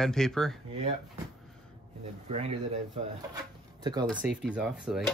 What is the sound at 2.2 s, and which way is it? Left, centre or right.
Speech, right.